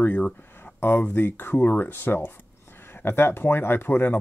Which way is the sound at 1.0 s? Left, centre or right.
Left.